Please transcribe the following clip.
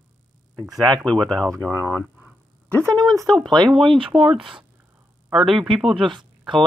Exactly what the hell's going on. Does anyone still play Wayne Schwartz? Or do people just collect?